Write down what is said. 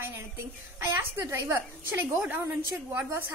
Anything. I asked the driver, shall I go down and check what was